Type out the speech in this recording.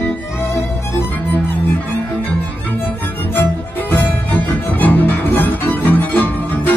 (no speech)